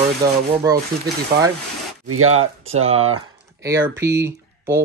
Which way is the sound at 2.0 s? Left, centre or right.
Right.